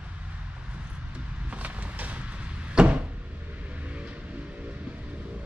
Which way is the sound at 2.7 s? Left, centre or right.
Right.